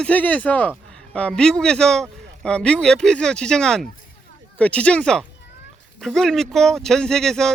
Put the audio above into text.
세계에서 미국에서 미국 FA에서 지정한 그 지정서 그걸 믿고 전 세계에서.